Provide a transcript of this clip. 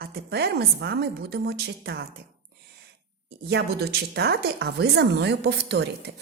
А тепер ми з вами будемо читати. Я буду читати, а ви за мною повторюйте.